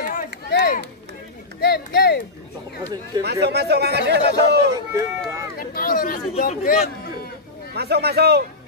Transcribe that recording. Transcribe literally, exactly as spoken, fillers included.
Game. Game, game. Masuk, masuk Kang Ade, masuk. Masuk, masuk.